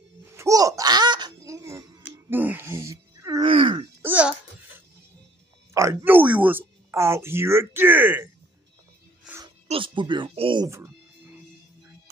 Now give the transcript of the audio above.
I knew he was out here again. Let's flip him over.